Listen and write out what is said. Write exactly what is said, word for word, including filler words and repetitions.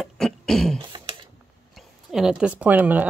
And at this point, I'm gonna